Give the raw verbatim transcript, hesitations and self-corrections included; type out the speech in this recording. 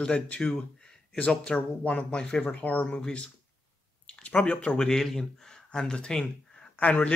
Dead two is up there with one of my favourite horror movies. It's probably up there with Alien and The Thing. And